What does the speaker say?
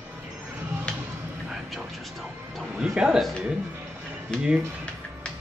Alright, Joe, just don't. You got it, dude. You.